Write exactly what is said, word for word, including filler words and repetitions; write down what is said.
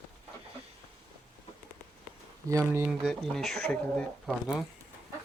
Yemliğini de yine şu şekilde, pardon.